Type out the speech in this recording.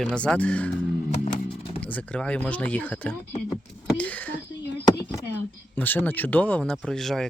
Назад. Закриваю, можна їхати. Машина чудова, вона проїжджає.